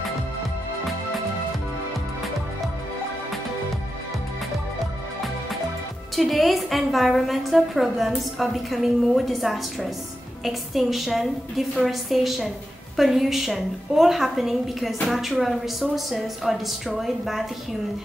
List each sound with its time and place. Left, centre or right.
6.1 s a woman's voice: centre